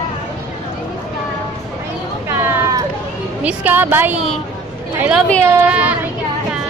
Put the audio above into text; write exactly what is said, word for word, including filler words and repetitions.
Miska, bye. I love you.